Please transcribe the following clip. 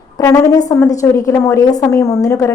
പ്രണവിനെ സംബന്ധിച്ച് ഒരിക്കലും ഒരേ സമയം ഒന്നിനു പിറകെ.